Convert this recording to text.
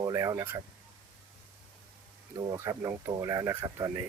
แล้วนะครับ ดูครับน้องโตแล้วนะครับ ตอนนี้